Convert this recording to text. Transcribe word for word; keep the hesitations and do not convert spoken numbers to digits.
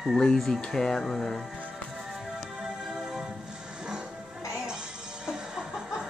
Lazy cat. Look at her.